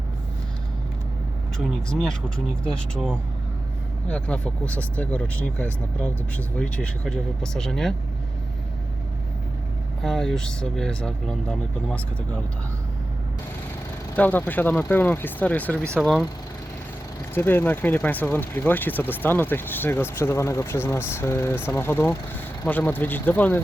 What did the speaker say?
Czujnik zmierzchu, czujnik deszczu. Jak na Focusa z tego rocznika jest naprawdę przyzwoicie, jeśli chodzi o wyposażenie. A już sobie zaglądamy pod maskę tego auta. To auto posiadamy pełną historię serwisową. Gdyby jednak mieli Państwo wątpliwości co do stanu technicznego sprzedawanego przez nas samochodu, możemy odwiedzić dowolny